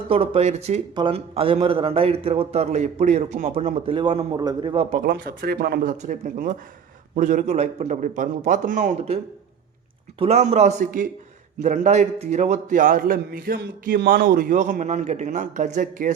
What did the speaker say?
பயிற்சி பலன் அதே மாதிரி இந்த 2026 எப்படி இருக்கும் அப்படின்னு நம்ம தெளிவான முறையில் விரிவாக பார்க்கலாம். சப்ஸ்கிரைப் பண்ணால் நம்ம சப்ஸ்கிரைப் பண்ணிக்கோங்க. முடிஞ்ச வரைக்கும் லைக் பண்ணிட்டு அப்படி பாருங்கள். பார்த்தோம்னா வந்துட்டு துலாம் ராசிக்கு இந்த 2026 மிக முக்கியமான ஒரு யோகம் என்னன்னு கேட்டிங்கன்னா கஜ.